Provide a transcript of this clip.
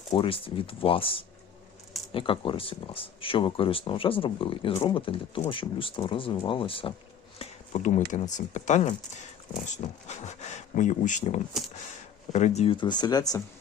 Користь від вас? Яка користь від вас? Що ви корисно вже зробили і зробите для того, щоб людство розвивалося? Подумайте над цим питанням. Ось, ну, мої учні вон радіють, веселяться.